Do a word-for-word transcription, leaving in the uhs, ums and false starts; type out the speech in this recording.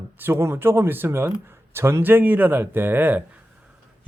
조금 조금 있으면 전쟁이 일어날 때.